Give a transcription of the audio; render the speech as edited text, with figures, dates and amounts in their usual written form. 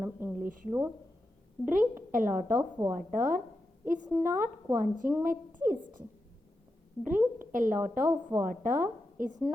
ఇంగ్లీష్లో, "Drink a lot of water is not quenching my thirst." Drink a lot of water is.